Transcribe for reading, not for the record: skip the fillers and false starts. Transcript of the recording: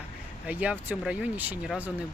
Я в цьому районі ще ні разу не